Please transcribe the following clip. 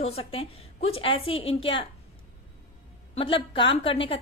हो सकते हैं। कुछ ऐसी इनके मतलब काम करने का।